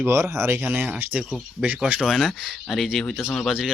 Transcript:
ঘর, আর এখানে আসতে খুব বেশি কষ্ট হয় না। আর এই যে হইতেছে আমার বাজির।